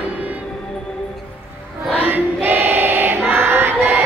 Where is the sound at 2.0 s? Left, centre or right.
Right.